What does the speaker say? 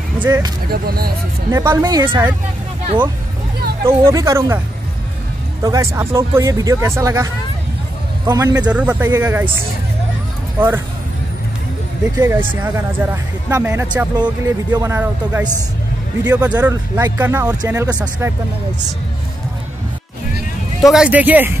मुझे नेपाल में ही है शायद वो, तो वो भी करूँगा। तो गाइस आप लोग को ये वीडियो कैसा लगा कमेंट में ज़रूर बताइएगा गाइस। और देखिए गाइस यहाँ का नज़ारा, इतना मेहनत से आप लोगों के लिए वीडियो बना रहा हूँ। तो गाइस वीडियो को ज़रूर लाइक करना और चैनल को सब्सक्राइब करना गाइस। तो गाइस देखिए।